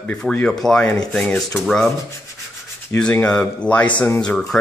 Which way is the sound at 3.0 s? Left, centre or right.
Centre.